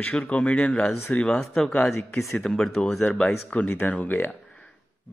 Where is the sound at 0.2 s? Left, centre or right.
Left.